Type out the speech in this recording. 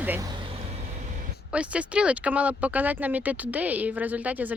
День. Ось ця стрілочка мала б показати нам іти туди, і в результаті.